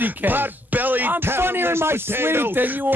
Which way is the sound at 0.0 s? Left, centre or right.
Right.